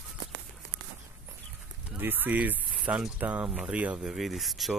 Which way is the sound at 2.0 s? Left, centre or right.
Right.